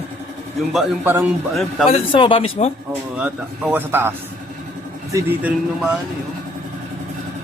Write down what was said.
Yung parang, ano, tawag? Ano, sa baba mismo? Oo, ata. Oo, sa taas. Kasi dito rin lumaan eh. Oh.